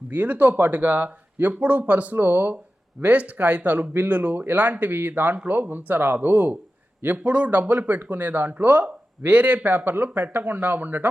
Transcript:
దీనితో పాటుగా ఎప్పుడూ పర్సులో వేస్ట్ కాగితాలు, బిల్లులు ఇలాంటివి దాంట్లో ఉంచరాదు. ఎప్పుడూ డబ్బులు పెట్టుకునే దాంట్లో వేరే పేపర్లు పెట్టకుండా ఉండటం.